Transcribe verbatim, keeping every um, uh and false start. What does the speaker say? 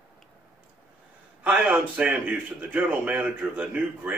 Hi, I'm Sam Houston, the general manager of the new Grand.